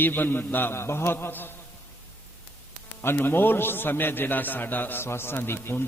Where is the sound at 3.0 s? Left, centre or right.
Left.